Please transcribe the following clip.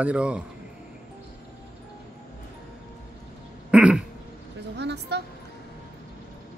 아니라. 그래서 화났어?